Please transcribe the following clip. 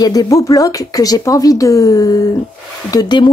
Il y a des beaux blocs que j'ai pas envie de démouler.